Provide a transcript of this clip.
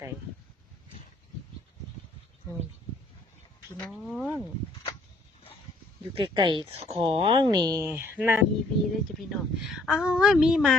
กล พี่น้อง อยู่ไกลๆ ของนี่ น่าวีวีเลยจ้ะพี่น้อง อ้าว มีหมา